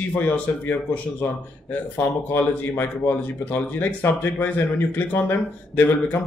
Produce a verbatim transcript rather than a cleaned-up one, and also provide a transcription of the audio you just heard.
For yourself, you have questions on uh, pharmacology, microbiology, pathology, like subject wise, and when you click on them, they will become